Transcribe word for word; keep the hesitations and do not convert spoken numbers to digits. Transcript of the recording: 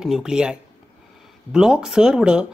Nuclei. Bloch served.